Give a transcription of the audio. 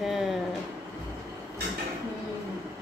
হ্যাঁ।